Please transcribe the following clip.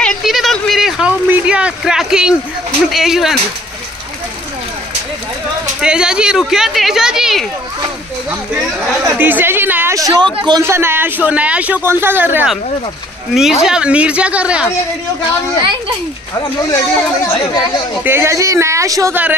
How media cracking Teja ji रुकिए, तेजा जी, तेजा जी नया show कौन सा, नया शो कौन सा कर रहे हैं आप? नीरजा कर रहे हैं आप? तेजा जी नया शो कर रहे।